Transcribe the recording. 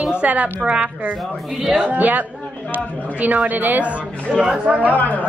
Set up for after. You do? Yep. Do you know what it is?